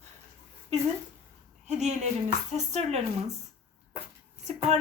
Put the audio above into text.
Bizim hediyelerimiz, testerlarımız, sipariş.